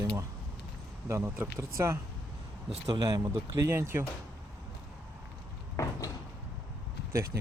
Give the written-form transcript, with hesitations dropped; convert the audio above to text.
Даного тракторця доставляємо до клієнтів. Техніка.